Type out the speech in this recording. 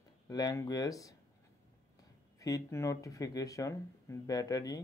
Language, feed notification, battery.